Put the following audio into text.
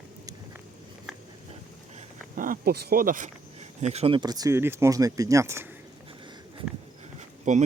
А по сходах, якщо не працює ліфт, можна і піднятися. По